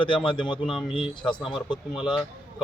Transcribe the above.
त्या माध्यमातून आम्ही शासनामार्फत तुम्हाला.